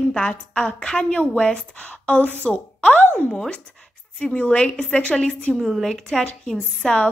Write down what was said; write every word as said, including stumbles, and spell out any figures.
That uh, Kanye West also almost stimulate sexually stimulated himself.